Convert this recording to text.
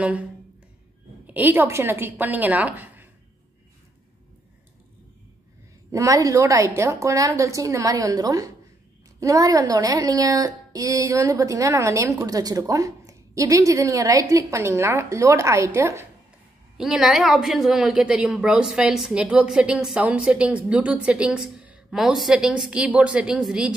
8 ஆப்ஷனை கிளிக் பண்ணிங்கன்னா இந்த மாதிரி லோட் ஆகிட்டு கொஞ்ச நேரம் கழிச்சு இந்த மாதிரி வந்துடும். இந்த மாதிரி வந்தோடனே நீங்கள் இது வந்து பார்த்திங்கன்னா நாங்கள் நேம் கொடுத்து வச்சுருக்கோம் இப்படின்ட்டு இதை நீங்கள் ரைட் கிளிக் பண்ணிங்கன்னா லோட் ஆகிட்டு இங்கே நிறைய ஆப்ஷன்ஸ் வந்து உங்களுக்கே தெரியும். Browse files, network settings, sound settings, Bluetooth settings, mouse settings, keyboard settings,